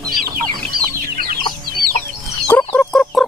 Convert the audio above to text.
Kruk, kruk, kruk, kruk.